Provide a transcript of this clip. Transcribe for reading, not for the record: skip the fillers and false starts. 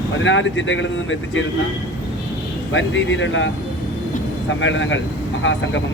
14 ജില്ലകളിൽ നിന്നും എത്തിച്ചേരുന്ന വൻ രീതിയിലുള്ള സമ്മേളനങ്ങൾ, മഹാസംഗമങ്ങൾ.